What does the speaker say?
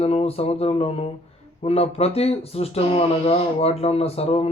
సముద్రంలోను ఉన్న ప్రతి సృష్టము అనగా వాటిలో ఉన్న సర్వము.